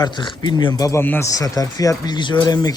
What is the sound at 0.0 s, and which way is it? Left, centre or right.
Speech, centre.